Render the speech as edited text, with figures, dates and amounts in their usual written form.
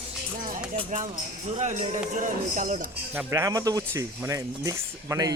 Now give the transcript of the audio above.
না, এটা ব্রাহ্মা জোড়া হলো, এটা জোড়া হলো কালোটা। না, ব্রাহ্মা তো বুঝছি, মানে মিক্স, মানে।